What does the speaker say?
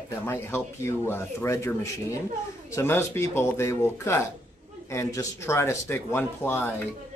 That might help you thread your machine. So most people, they will cut and just try to stick one ply.